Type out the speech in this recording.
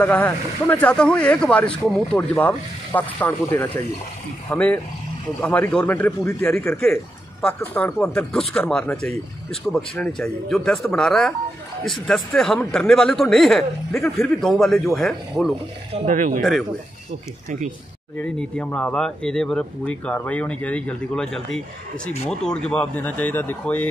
लगा है। तो मैं चाहता हूँ एक बार इसको मुंह तोड़ जवाब पाकिस्तान को देना चाहिए। हमें, हमारी गवर्नमेंट ने पूरी तैयारी करके पाकिस्तान को अंदर घुस कर मारना चाहिए, इसको बख्शना नहीं चाहिए। जो दहशत बना रहा है, इस दहशत से हम डरने वाले तो नहीं हैं, लेकिन फिर भी गांव वाले जो हैं वो लोग डरे हुए हैं। डरे हुए हैं। Okay, thank you. जेह्ड़ी नीतियां बना दा, एह्दे पर पूरी कार्रवाई होनी चाहिदी, जल्दी कोला जल्दी इसी मूंह तोड़ जवाब देना चाहिदा। दिक्खो, एह्।